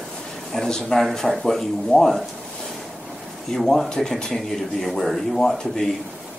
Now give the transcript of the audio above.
And as a matter of fact, what you want to continue to be aware. You want to be